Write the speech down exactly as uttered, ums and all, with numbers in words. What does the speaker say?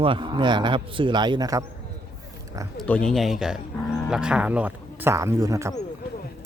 เนื้อนะครับซื้อหลายอยู่นะครับ อ่ะตัวใหญ่ๆกับราคาหลอดสามอยู่นะครับ